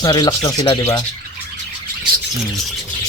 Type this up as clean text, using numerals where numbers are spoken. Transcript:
Na relax lang sila, di ba?